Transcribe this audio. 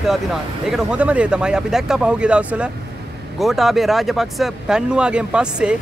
වෙලා තිනවා. ඒකට හොඳම දේ තමයි අපි දැක්කා පහුගිය දවස්වල ගෝඨාභය රාජපක්ෂ පැන්නුවාගෙන් පස්සේ.